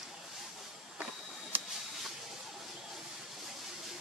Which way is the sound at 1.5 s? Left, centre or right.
Right.